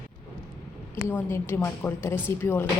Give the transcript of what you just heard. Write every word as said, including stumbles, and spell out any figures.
ಇಲ್ಲಿ ಒಂದು ಎಂಟ್ರಿ ಮಾಡ್ಕೊಳ್ತಾರೆ C P U ಒಳಗಡೆ.